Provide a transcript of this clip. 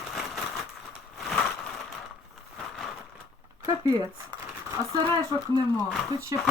Капець. А сережок нема. Тут ще.